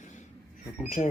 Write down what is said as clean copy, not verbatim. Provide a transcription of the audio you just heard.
Включаю.